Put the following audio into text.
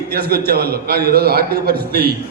తీసుకొచ్చేవాళ్ళు. కానీ ఈరోజు ఆర్థిక పరిస్థితి.